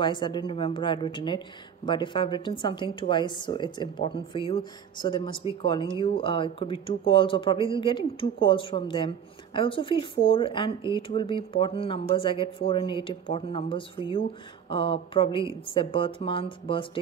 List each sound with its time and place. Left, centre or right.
0.0 s a woman's voice: centre